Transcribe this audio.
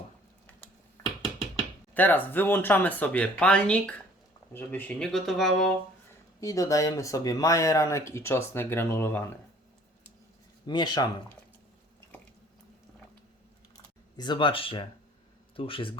Teraz wyłączamy sobie palnik, żeby się nie gotowało i dodajemy sobie majeranek i czosnek granulowany. Mieszamy. I zobaczcie, tu już jest